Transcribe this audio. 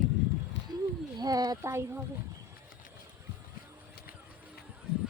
হ্যাঁ, তাই হবে।